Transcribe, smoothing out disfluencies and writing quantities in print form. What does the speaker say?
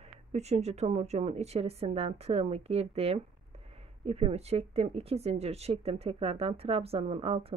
Üçüncü tomurcuğumun içerisinden tığımı girdim. İpimi çektim. 2 zincir çektim. Tekrardan trabzanımın altına.